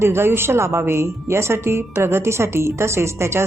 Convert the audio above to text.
दीर्घायुष्य लाभावे यासाठी, प्रगतीसाठी तसेच त्याच्या.